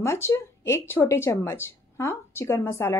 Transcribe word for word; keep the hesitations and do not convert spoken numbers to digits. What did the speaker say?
चम्मच, एक छोटे चम्मच हाँ चिकन मसाला।